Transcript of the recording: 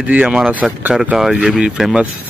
जी हमारा सक्खर का ये भी फेमस।